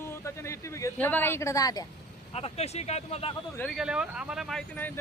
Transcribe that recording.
त्याच्याने ETV घेतली. हे बघा इकडं दाद्या. आता कशी काय तुम्हाला दाखवतो घरी गेल्यावर, आम्हाला माहिती नाही.